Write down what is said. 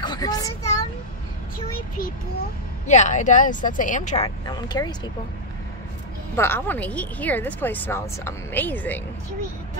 Backwards. Carry people. Yeah, it does. That's an Amtrak. That one carries people. Yeah. But I want to eat here. This place smells amazing. Can we eat?